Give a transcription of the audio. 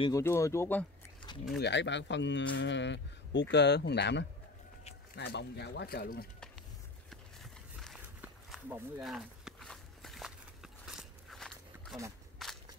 Của chú Út á, gãi ba phân hữu cơ, phân đạm đó. Này bông ra quá trời luôn này. Bông nó ra. Coi nè.